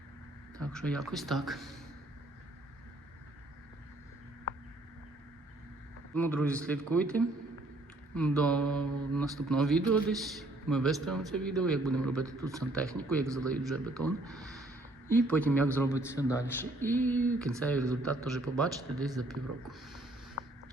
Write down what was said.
Так що якось так. Тому, друзі, слідкуйте. До наступного відео десь. Ми виставимо це відео, як будемо робити тут сантехніку, як залиють вже бетон. І потім як зробиться далі. І кінцевий результат теж побачите десь за півроку.